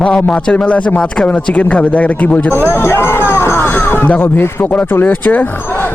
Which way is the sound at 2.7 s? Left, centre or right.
Left.